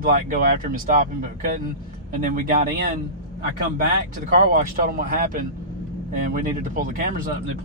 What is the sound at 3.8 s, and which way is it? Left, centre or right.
Speech, right.